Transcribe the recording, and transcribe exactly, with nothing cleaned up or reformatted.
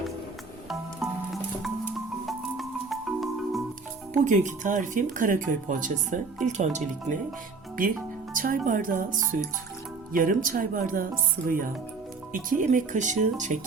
Bugünkü tarifim Karaköy poğaçası. İlk öncelikle bir çay bardağı süt, yarım çay bardağı sıvı yağ, iki yemek kaşığı şeker,